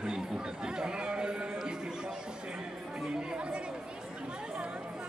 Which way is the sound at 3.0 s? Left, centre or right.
Centre.